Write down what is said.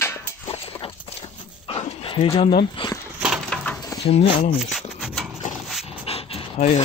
Heyecandan kendini alamıyor. Hayır.